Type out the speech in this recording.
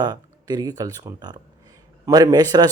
తిరిగి కలుసుకుంటారు. మరి మేషరాశి.